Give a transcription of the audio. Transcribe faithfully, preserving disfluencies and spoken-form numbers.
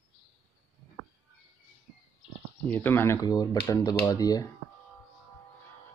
ये तो मैंने कोई और बटन दबा दिया है।